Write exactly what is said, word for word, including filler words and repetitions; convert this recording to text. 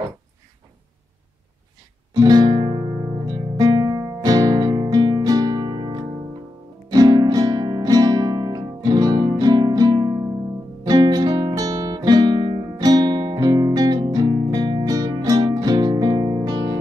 (no speech)